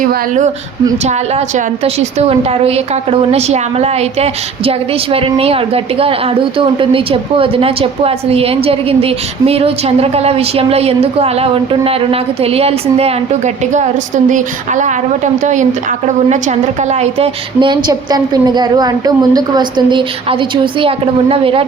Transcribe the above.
వాళ్ళు చాలా సంతోషిస్తూ ఉంటారు. ఇక అక్కడ ఉన్న శ్యామల అయితే జగదీశ్వరిని గట్టిగా అడుగుతూ ఉంటుంది, చెప్పు వదిన చెప్పు, అసలు ఏం జరిగింది, మీరు చంద్రకళ విషయంలో ఎందుకు అలా ఉంటున్నారు, నాకు తెలియాల్సిందే అంటూ గట్టిగా అరుస్తుంది. అలా అరవటంతో అక్కడ ఉన్న చంద్రకళ అయితే నేను చెప్తాను పిన్ని గారు అంటూ ముందుకు వస్తుంది. అది చూసి అక్కడ ఉన్న విరాట్.